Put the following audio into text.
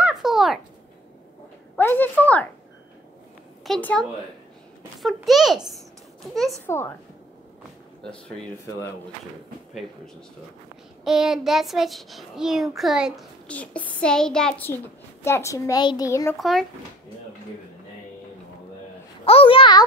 That for? What is it for? Can you tell What? For this. This for. That's for you to fill out with your papers and stuff. And that's what you could say that you made the unicorn. Yeah, give it a name, all that. Oh yeah,